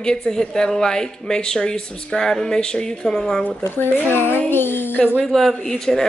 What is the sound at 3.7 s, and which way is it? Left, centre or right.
Speech, left.